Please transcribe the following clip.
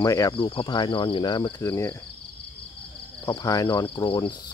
มาแอบดูพ่อพายนอนอยู่นะเมื่อคืนนี้ พ่อพายนอนโกรน